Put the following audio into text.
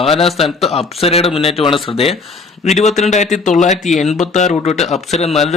4-ാം സ്ഥാനത്ത് അപ്സരയുടെ മുന്നേറ്റമാണ് ശ്രദ്ധേയം. 22,986 വോട്ടിട്ട് അപ്സര നല്ലൊരു